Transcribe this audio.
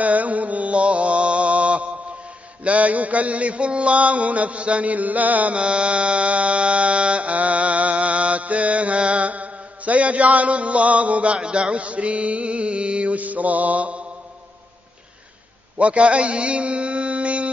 الله لا يكلف الله نفسا إلا ما آتاها سيجعل الله بعد عسر يسرا. وكأين من